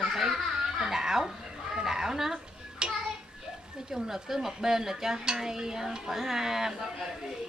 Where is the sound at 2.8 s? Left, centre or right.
Right.